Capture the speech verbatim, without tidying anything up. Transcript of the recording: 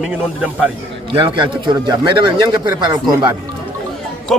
Mi ngi noonu di dem Paris. Yàlla na ko Yàlla teg ci yoonu jàmm. Mais dama ne ñan nga préparé combat bi?